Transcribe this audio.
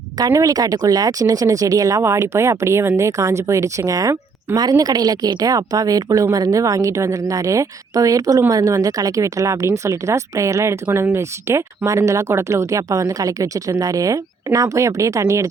கண்ணுவெளி காட்டுக்குள்ளே சின்ன சின்ன செடியெல்லாம் வாடி போய் அப்படியே வந்து காஞ்சு போயிடுச்சுங்க. மருந்து கடையில் கேட்டு அப்பா வேர்ப்புழு மருந்து வாங்கிட்டு வந்திருந்தாரு. இப்போ வேர்ப்புழு மருந்து வந்து கலக்கி விட்டலாம் அப்படின்னு சொல்லிட்டு தான் ஸ்ப்ரேயர்லாம் எடுத்து கொண்டு வந்து வச்சுட்டு மருந்தெல்லாம் குடத்துல ஊற்றி அப்பா வந்து கலக்கி வச்சுட்டு இருந்தார். நான் போய் அப்படியே தண்ணி எடுத்து.